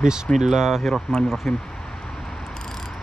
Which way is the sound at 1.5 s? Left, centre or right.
Centre.